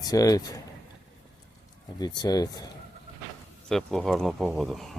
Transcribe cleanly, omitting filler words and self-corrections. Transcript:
Обіцяють теплу гарну погоду.